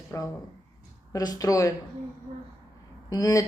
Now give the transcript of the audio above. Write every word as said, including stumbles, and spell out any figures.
Правила. Розстроєна. Не.